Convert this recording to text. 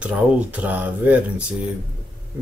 Ultra vernici.